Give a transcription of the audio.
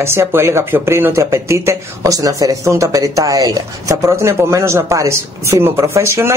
Που έλεγα πιο πριν ότι απαιτείται ώστε να αφαιρεθούν τα περιττά έλαια. Θα πρότεινα επομένως να πάρεις Fimo Professional.